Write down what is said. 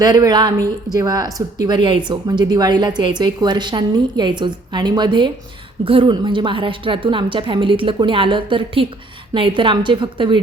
दरवेळा आम्ही जेव्हा सुट्टीवर यायचो, म्हणजे दिवाळीलाच यायचो, एक वर्षांनी यायचो आणि मध्ये घरून म्हणजे महाराष्ट्रातून आमच्या फॅमिलीतलं कोणी आलं तर ठीक, नाहीतर आमचे फक्त.